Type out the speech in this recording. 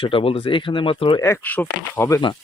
সেটা বলতেছি, এখানে মাত্র 100 ফিট হবে না।